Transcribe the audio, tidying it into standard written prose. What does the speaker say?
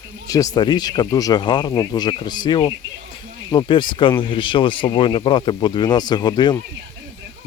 Чиста річка, дуже гарно, дуже красиво. Ну, персика вирішили з собою не брати, бо 12 годин.